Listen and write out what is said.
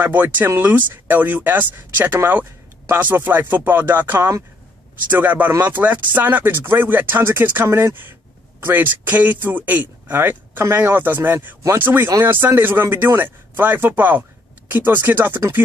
My boy Tim Luce, L-U-S. Check him out. BarnstableFlagFootball.com. Still got about a month left. Sign up. It's great. We got tons of kids coming in. Grades K through 8. All right? Come hang out with us, man. Once a week. Only on Sundays we're going to be doing it. Flag football. Keep those kids off the computer.